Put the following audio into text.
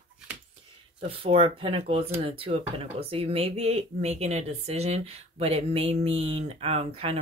The Four of Pentacles and the Two of Pentacles. So you may be making a decision, but it may mean kind of